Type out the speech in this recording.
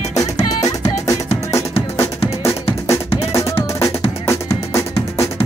Your tail tucked between your legs. Here go the Jackson.